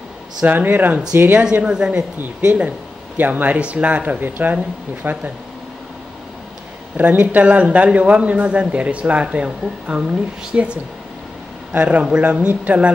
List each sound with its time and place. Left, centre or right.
0.5 s speech: right
1.4 s a woman's voice: centre; by 5.2 s right
7.0 s a man's voice: right